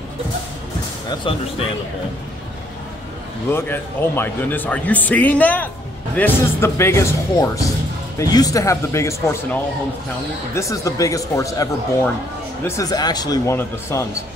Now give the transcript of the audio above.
That's understandable. Look at, oh my goodness, are you seeing that? This is the biggest horse. They used to have the biggest horse in all of Holmes County. This is the biggest horse ever born. This is actually one of the sons.